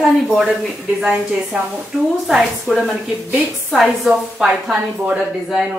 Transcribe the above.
Border ని design చేసాము. Two sides కూడా మనకి big size of Paithani border design.